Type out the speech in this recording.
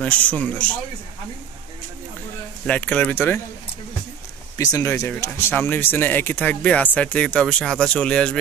অনেক সুন্দর light colour ভিতরে পিছনটা হয়ে যাবে এটা, সামনে পিছনে একই থাকবে। আর সাইড থেকে তো অবশ্যই হাতা চলে আসবে।